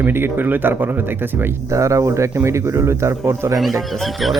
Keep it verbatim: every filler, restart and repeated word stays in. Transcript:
মেডিকেট করে লই, তারপর দেখতেছি ভাই। দাঁড়া বলতো, একটা মেডি করে লই, তারপর তোরে আমি দেখতেছি। তোরে।